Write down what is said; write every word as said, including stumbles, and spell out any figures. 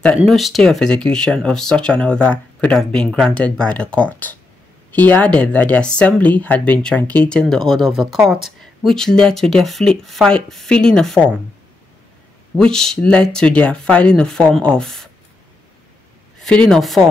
That no stay of execution of such an order could have been granted by the court. He added that the assembly had been truncating the order of the court, which led to their fi- filling a form, which led to their filing a form of filling a form.